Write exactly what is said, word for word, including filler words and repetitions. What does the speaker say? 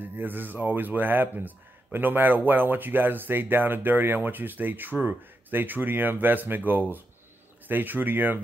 This is always what happens. But no matter what, I want you guys to stay down and dirty. I want you to stay true. Stay true to your investment goals. Stay true to your